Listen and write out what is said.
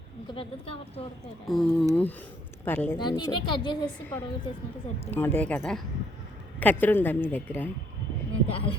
ఇంకా పెద్దది కాబట్టి చూడతారా? పర్లేదు. ఇదే కట్ చేసేసి పొడవు చేసినట్టు సరిపోయింది. అదే కదా. కత్తిరి ఉందా మీ దగ్గర? నేను.